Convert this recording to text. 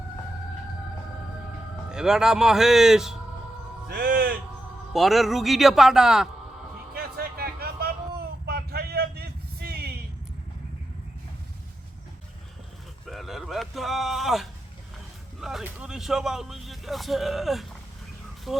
এবারা মহেশ, পরের রুগীটা পাডা। ঠিক আছে কাকা বাবু, পাঠাইয়া দিচ্ছি। পেটের ব্যথা, নারী কুড়ি সব আউলিয়ে গেছে।